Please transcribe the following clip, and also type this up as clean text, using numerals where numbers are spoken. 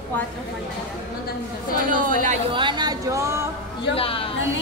Cuatro faltan ya. Solo la Joana, yo, la.